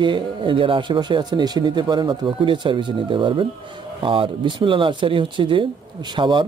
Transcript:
যারা আশেপাশে আছেন এসে নিতে পারেন অথবা কুরিয়ার সার্ভিসে নিতে পারবেন। আর বিসমিল্লাহ নার্সারি হচ্ছে যে সাভার।